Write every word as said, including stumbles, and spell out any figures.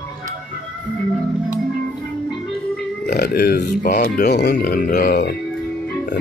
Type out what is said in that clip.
That is Bob Dylan and, uh,